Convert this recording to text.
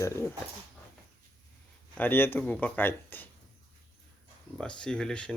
আরে ভাই, আর ইয়ে তো গুপা কাইত বাসি হলে সে।